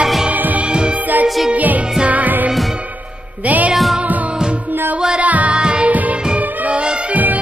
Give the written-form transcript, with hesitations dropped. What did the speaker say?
Having such a gay time. They don't know what I go through.